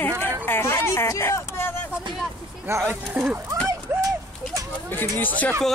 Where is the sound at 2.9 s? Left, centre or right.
Right.